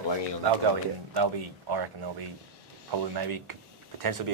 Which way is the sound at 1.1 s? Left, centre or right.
Right.